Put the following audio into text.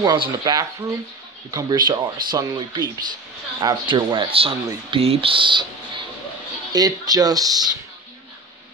When I was in the bathroom, the compressor suddenly beeps. After when it suddenly beeps, it just.